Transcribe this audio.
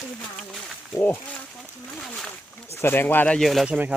ตี 5 นี่แหละ โอ้ แต่ว่าเขาสิมาหันก่อน แสดงว่าได้เยอะแล้วใช่ไหมครับ